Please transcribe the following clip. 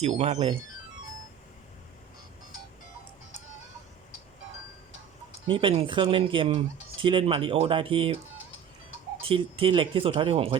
จิ๋วมากเลย นี่เป็นเครื่องเล่นเกมที่เล่นมาริโอได้ที่เล็กที่สุดเท่าที่ผมเคย